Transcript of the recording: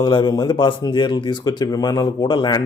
250 మంది పాసింజర్లు తీసుకొచ్చే విమానాలు కూడా ల్యాండ్.